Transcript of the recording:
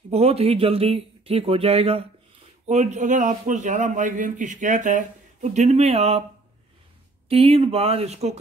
बहुत ही जल्दी ठीक हो जाएगा। और अगर आपको ज़्यादा माइग्रेन की शिकायत है तो दिन में आप 3 बार इसको।